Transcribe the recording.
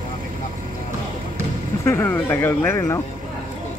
Tagal na rin, no?